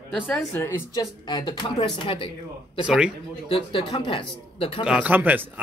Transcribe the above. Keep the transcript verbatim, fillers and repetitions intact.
The sensor is just uh, the compass heading. The Sorry? The, the compass. The compass. 아, compass.